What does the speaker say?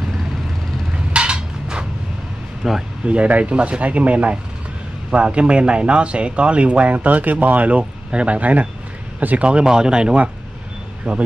Rồi, như vậy đây chúng ta sẽ thấy cái main này. Và cái main này nó sẽ có liên quan tới cái bo này luôn. Đây các bạn thấy nè, nó sẽ có cái bo chỗ này đúng không? Rồi bây